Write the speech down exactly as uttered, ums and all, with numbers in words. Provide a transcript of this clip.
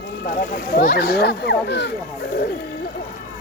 Propyleo.